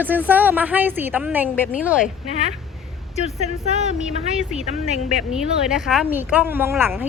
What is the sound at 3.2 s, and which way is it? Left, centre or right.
Speech, left.